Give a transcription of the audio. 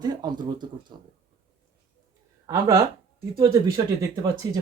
অন্তর্ভুক্ত করতে হবে। আমরা তৃতীয় যে বিষয়টি দেখতে পাচ্ছি যে